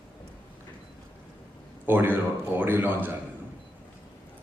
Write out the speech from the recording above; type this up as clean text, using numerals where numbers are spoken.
Audio ലോഞ്ചാണ്.